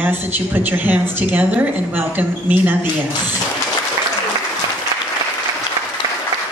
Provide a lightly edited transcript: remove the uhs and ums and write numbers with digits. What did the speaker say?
Ask that you put your hands together and welcome Mina Diaz.